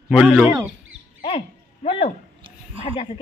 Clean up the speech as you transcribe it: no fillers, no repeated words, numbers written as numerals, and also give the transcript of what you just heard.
मुल्लू। ए मुल्लू। भाग।